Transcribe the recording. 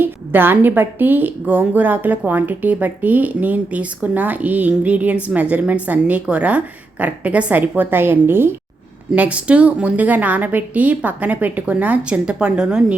దాన్ని బట్టి గోంగూరాకుల క్వాంటిటీ బట్టి నేను తీసుకున్న ఈ ఇంగ్రీడియంట్స్ మెజర్మెంట్స్ అన్నీ కూడా కరెక్ట్గా సరిపోతాయండి. నెక్స్ట్ ముందుగా నానబెట్టి పక్కన పెట్టుకున్న చింతపండును.